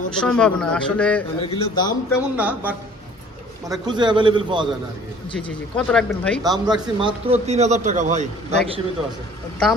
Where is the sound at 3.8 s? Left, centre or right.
Centre.